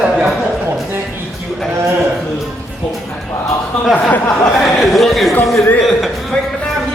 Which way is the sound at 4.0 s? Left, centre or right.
Left.